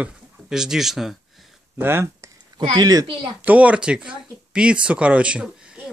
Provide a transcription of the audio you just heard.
HD-шную, да? Купили тортик, пиццу, короче.